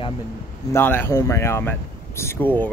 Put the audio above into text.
I'm not at home right now. I'm at school.